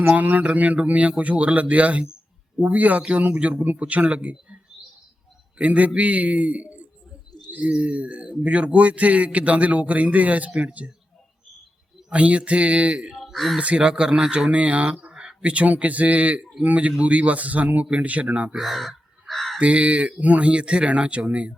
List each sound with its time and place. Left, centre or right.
0.0 s speech: right
12.1 s speech: right
13.3 s speech: centre
13.6 s speech: right
18.5 s speech: centre
19.3 s honk: centre
19.5 s speech: right